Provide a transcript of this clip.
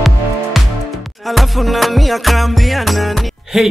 Alafu nani akaambia nani? Hey.